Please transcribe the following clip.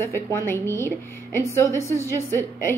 Specific one they need. And so this is just a